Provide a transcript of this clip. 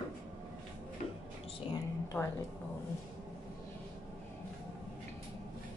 Tapos yan, toilet bowl.